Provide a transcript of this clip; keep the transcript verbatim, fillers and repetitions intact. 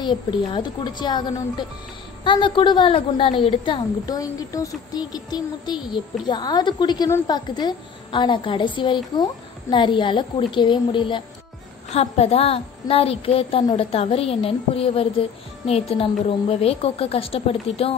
எப்படியாவது குடிச்சே ஆகணும்ட்டு அந்த குடுவால குண்டானை எடுத்து அங்கிட்டும் இங்கிட்டும் சுற்றி கித்தி முத்தி எப்படியாவது குடிக்கணும்னு பார்க்குது. ஆனால் கடைசி வரைக்கும் நரியால் குடிக்கவே முடியல. அப்பதான் நரிக்கு தன்னோட தவறு என்னன்னு புரிய வருது. நேற்று நம்ம ரொம்பவே கொக்கை கஷ்டப்படுத்திட்டோம்.